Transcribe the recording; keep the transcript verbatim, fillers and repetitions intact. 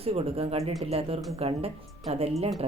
കൊടുക്കാം. കണ്ടിട്ടില്ലാത്തവർക്ക് കണ്ട് അതെല്ലാം ട്രൈ.